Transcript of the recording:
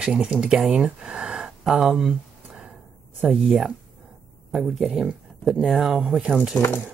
Anything to gain. So yeah, I would get him. But now we come to